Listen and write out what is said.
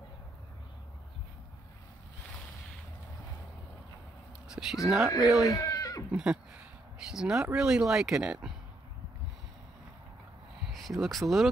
So she's not really liking it. She looks a little